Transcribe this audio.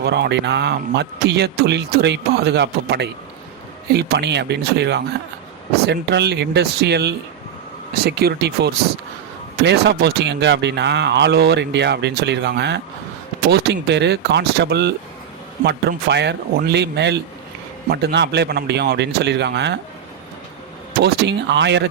போகிறோம் அப்படின்னா, மத்திய தொழில்துறை பாதுகாப்பு படை இல் பணி அப்படின்னு சொல்லியிருக்காங்க. Central Industrial Security Force. Place of posting எங்கே அப்படின்னா, ஆல் ஓவர் இந்தியா அப்படின்னு சொல்லியிருக்காங்க. போஸ்டிங் பேர் கான்ஸ்டபிள் மற்றும் ஃபயர். ஒன்லி மேல் மட்டும்தான் அப்ளை பண்ண முடியும் அப்படின்னு சொல்லியிருக்காங்க. போஸ்டிங் ஆயிரத்தி.